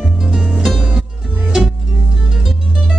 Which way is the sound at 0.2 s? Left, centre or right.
Centre.